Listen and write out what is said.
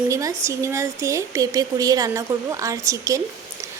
চিংড়ি মাছ দিয়ে পেঁপে কুড়িয়ে রান্না করব আর চিকেন।